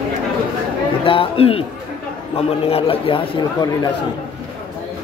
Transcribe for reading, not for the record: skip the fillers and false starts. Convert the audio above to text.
Kita mau mendengar lagi hasil koordinasi.